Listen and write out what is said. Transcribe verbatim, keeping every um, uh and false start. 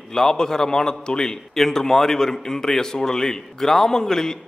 லாபகரமான தொழில் என்று மாறி வரும் இன்றைய சூழலில் கிராமங்களில்.